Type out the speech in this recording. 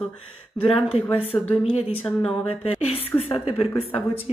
Durante questo 2019 e scusate per questa vocina.